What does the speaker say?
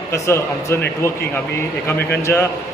कसं आमचं नेटवर्किंग, आम्ही एकामेकांच्या.